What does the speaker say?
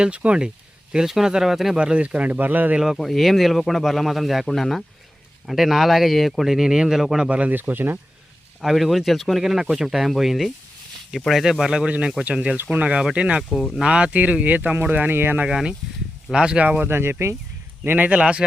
తెలుసుకోండి. తెలుసుకున్న తర్వాతనే బర్రెలు తీసుకురండి. బర్రెలు తెలియకుండా, ఏం తెలియకుండా బర్రెలు మాత్రం తేకుండా అన్న, అంటే నాలాగే చేయకుండా. నేనేం తెలియకుండా బర్రెలను తీసుకొచ్చిన వీటి గురించి తెలుసుకోనికనే నాకు కొంచెం టైం పోయింది. ఇప్పుడైతే బర్రెల గురించి నేను కొంచెం తెలుసుకున్నా కాబట్టి నాకు నా తీరు ఏ తమ్ముడు కానీ ఏ అన్న కానీ లాస్ కావద్దని చెప్పి నేనైతే లాస్.